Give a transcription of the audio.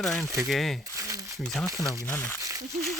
라인 되게 좀 이상하게 나오긴 하네.